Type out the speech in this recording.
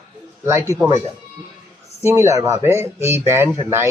লাইটটি কমে যাবে। সিমিলারভাবে এই ব্যান্ড 9।